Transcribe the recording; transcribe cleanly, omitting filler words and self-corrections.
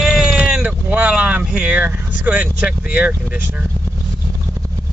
And while I'm here, let's go ahead and check the air conditioner.